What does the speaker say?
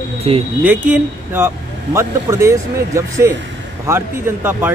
जी। लेकिन मध्य प्रदेश में जब से भारतीय जनता पार्टी।